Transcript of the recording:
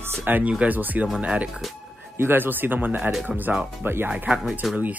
And you guys will see them when the edit. You guys will see them when the edit comes out. But yeah, I can't wait to release.